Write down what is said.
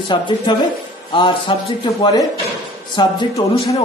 Subject হবে, আর সাবজেক্টের পরে সাবজেক্ট অনুসারে।